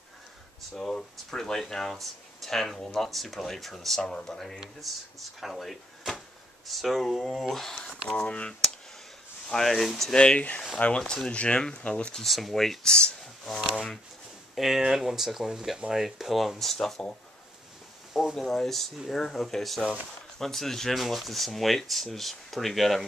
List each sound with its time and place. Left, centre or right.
0.7 s speech: centre
9.5 s speech: centre
10.1 s speech: left
11.2 s speech: left
12.2 s speech: centre
18.3 s speech: centre